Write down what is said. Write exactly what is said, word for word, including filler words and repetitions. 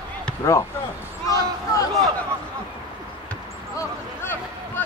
Bra.